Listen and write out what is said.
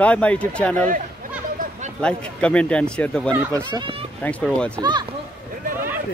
My YouTube channel, like, comment and share त भन्नुपर्छ। Thanks for watching.